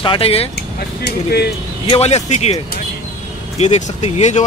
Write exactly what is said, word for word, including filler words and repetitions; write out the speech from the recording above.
Start है ये, अस्सी रुपये। ये वाली अस्सी की है। ये देख सकते हैं, ये जो।